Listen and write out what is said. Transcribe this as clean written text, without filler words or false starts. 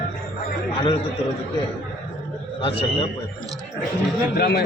ಆಡಳಿತ ತರೋದಕ್ಕೆ ರಾಜ್ಯ ಸರ್ಕಾರ ಪ್ರಯತ್ನ. ಸಿದ್ದರಾಮಯ್ಯ.